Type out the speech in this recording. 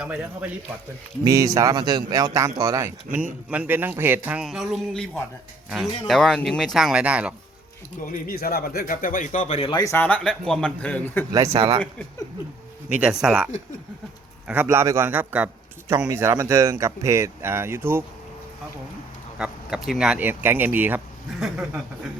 เอาไปเดี๋ยวเข้าไป report เพิ่น มีสาระบันเทิงไปเอาตามต่อได้ มันเป็นทั้งเพจทั้ง เราลุม report อะ แต่ว่ายังไม่สร้างรายได้หรอก ช่วงนี้มีสาระบันเทิงครับแต่ว่าอีกต่อไปเนี่ยไร้สาระและความบันเทิง ไร้สาระ มีแต่สละนะครับลาไปก่อนครับกับช่องมีสาระบันเทิงกับเพจYouTube ครับผม ครับกับทีมงานแก๊ง ME ครับ